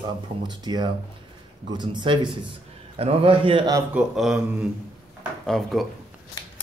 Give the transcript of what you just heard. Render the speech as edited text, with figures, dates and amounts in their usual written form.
Promote their goods and services. And over here I've got.